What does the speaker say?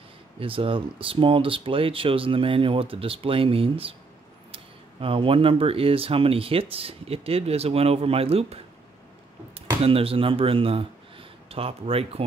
is a small display. It shows in the manual what the display means. One number is how many hits it did as it went over my loop. Then there's a number in the top right corner.